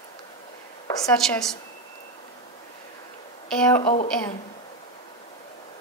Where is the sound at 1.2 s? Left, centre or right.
Centre.